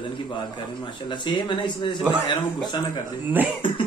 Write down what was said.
की बात कर रहे हैं, माशाल्लाह सेम है ना, इस वजह से मैं कह रहा हूँ गुस्सा ना कर दे। नहीं।